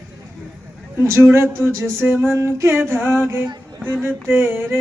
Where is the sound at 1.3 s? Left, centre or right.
Right.